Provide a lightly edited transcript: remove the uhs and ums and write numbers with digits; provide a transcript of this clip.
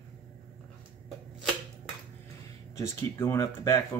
Just keep going up the backbone.